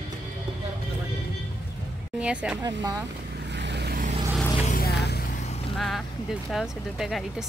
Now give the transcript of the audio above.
নিয়ে আছে আমাৰ মা। মা দেউতাও আছে, দেউতা গাড়ীতে।